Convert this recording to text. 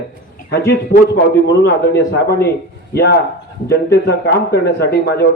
ह्याचीच पोच पावती म्हणून आदरणीय साहेबांनी या जनतेचं काम करण्यासाठी माझ्यावर.